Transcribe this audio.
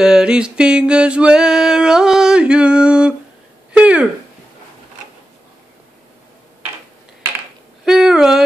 Daddy's fingers, where are you? Here. Here I